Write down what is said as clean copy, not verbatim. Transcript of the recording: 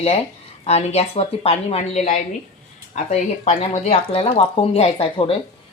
आहे आणि गॅसवरती पाणी मांडलेलं आहे मी. आता हे पाण्यामध्ये आपल्याला वाफवून घ्यायचं आहे थोडं.